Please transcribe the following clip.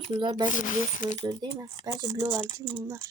Bence biliyorsunuzdur, değil mi? Bence biliyorlar, değil mi bunlar?